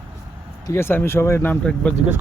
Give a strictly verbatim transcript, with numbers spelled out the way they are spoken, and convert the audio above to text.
ঠিক আছে, আমি সবাই নামটা একবার জিজ্ঞেস।